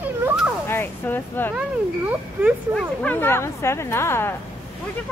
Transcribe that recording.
Look. All right, so let's look. Mommy, look this one. Ooh, that one's 7 Up.